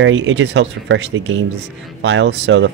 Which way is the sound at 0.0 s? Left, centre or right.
Right.